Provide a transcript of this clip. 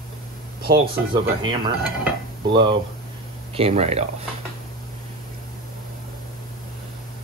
Pulses of a hammer blow came right off.